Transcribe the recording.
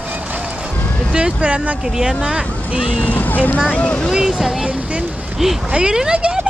Estoy esperando a que Diana y Emma y Luis se avienten. ¡Ahí vienen, ahí vienen!